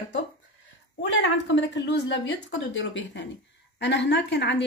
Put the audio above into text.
طب، ولا عندكم هذاك اللوز الأبيض تقدروا ديروا به ثاني. أنا هنا كان عندي.